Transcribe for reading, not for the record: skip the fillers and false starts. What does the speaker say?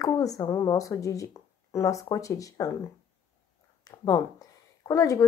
Inclusão no nosso cotidiano. Bom, quando eu digo